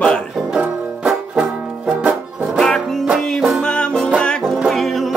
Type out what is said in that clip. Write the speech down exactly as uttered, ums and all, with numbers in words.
Rock me, mama, like the wind.